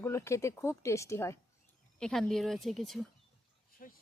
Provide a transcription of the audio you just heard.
এগুলো খেতে খুব টেস্টি হয়। এখান দিয়ে রয়েছে কিছু।